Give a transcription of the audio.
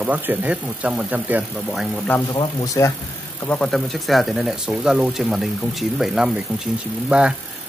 Các bác chuyển hết 100% tiền và bảo hành 1 năm cho các bác mua xe. Các bác quan tâm đến chiếc xe thì liên hệ số Zalo trên màn hình 0975 709 943.